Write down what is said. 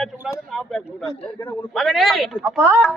பேசக்கூடாது, நான் பேசக்கூடாது. மகனே. அப்பா.